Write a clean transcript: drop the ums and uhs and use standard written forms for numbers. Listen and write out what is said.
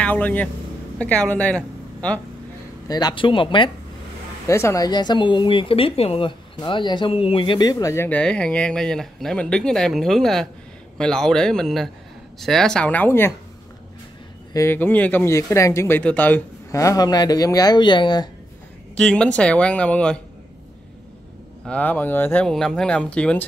Cao lên nha, nó cao lên đây nè. Đó, thì đập xuống 1 mét để sau này Giang sẽ mua nguyên cái bếp nha mọi người. Đó, Giang sẽ mua nguyên cái bếp là Giang để hàng ngang đây nè. Để mình đứng ở đây mình hướng ra ngoài lộ để mình sẽ xào nấu nha. Thì cũng như công việc cứ đang chuẩn bị từ từ. Hả, hôm nay được em gái của Giang chiên bánh xèo ăn nè mọi người. Đó, mọi người thấy mùng 5 tháng 5 chiên bánh.